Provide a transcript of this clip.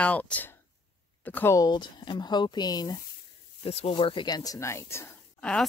Out the cold. I'm hoping this will work again tonight. I